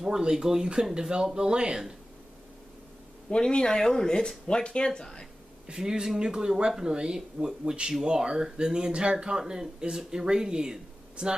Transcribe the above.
Were legal, you couldn't develop the land. What do you mean I own it? Why can't I? If you're using nuclear weaponry, which you are, then the entire continent is irradiated. It's not